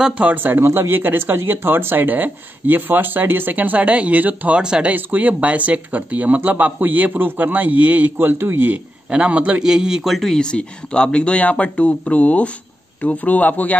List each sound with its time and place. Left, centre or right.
0.2 s speech: right
0.6 s speech: right
4.6 s a man's voice: centre
4.9 s speech: right
9.1 s a man's voice: centre
10.1 s speech: centre; by 13.7 s left